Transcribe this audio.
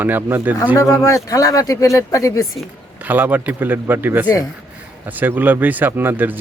মানে আপনাদের আমরা বাবা থালা বাটি প্লেট বাটি বেশি। থালা বাটি প্লেট বাটি বেচে। আচ্ছা, এগুলো বেচে আপনাদের।